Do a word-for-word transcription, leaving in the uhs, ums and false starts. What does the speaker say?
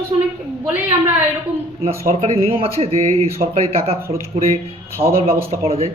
বলেই আমরা এরকম। না, সরকারি নিয়ম আছে যে এই সরকারি টাকা খরচ করে খাওয়া দাওয়ার ব্যবস্থা করা যায়?